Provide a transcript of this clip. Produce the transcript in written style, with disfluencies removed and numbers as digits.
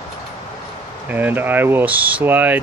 And I will slide